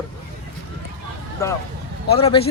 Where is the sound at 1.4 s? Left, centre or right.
Centre.